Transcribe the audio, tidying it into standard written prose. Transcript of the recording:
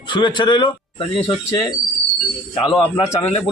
শুভেচ্ছা রইল। একটা জিনিস হচ্ছে, কালো আপনার চ্যানেলে।